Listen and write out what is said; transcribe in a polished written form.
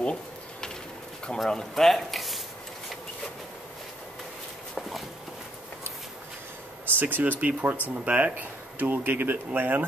Come around the back. 6 USB ports in the back, dual gigabit LAN.